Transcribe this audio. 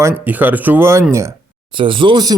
І харчування. Це зовсім